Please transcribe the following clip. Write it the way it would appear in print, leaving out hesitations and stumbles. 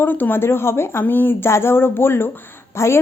করো, তোমাদেরও হবে। আমি যা যা ওরা বললো ভাইয়ের।